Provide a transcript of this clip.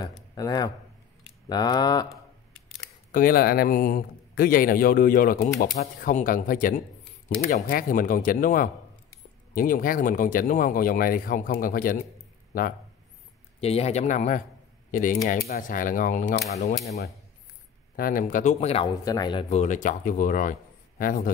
Anh thấy không? Đó, có nghĩa là anh em cứ dây nào vô đưa vô là cũng bọc hết, không cần phải chỉnh. Những cái dòng khác thì mình còn chỉnh đúng không? Những dòng khác thì mình còn chỉnh đúng không? Còn dòng này thì không cần phải chỉnh. Đó, dây 2.5 ha. Dây điện nhà chúng ta xài là ngon ngon lành luôn anh em ơi. Thế anh em cả tuốt mấy cái đầu cái này là vừa là chọt cho vừa rồi ha. Thông thường.